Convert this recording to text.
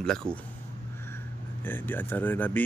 Berlaku ya, di antara Nabi.